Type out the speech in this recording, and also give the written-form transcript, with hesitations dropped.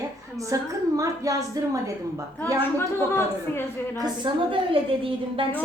Tamam. Sakın Mart yazdırma dedim bak. Kıyameti Tamam, Şubat'ın 16'sı koparırım. yazıyor herhalde. Kız sana da öyle dediydim ben.